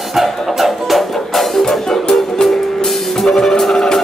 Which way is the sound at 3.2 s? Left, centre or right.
Left.